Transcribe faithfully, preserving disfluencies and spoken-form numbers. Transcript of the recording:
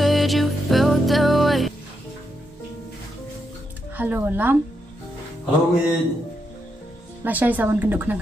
You felt that way. Halo Lam. Halo mi. Lasai sawan kenduk kena.